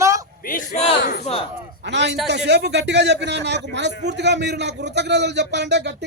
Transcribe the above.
అన్నా ఇంతసేపు గట్టిగా చెప్పినా నాకు మనస్ఫూర్తిగా మీరు నాకు కృతజ్ఞతలు చెప్పాలంటే గట్టిగా.